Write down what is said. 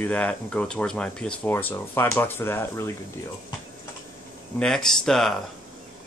Do that and go towards my PS4. So $5 for that, really good deal. Next,